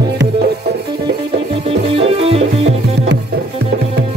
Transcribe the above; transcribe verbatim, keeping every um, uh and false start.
(no speech)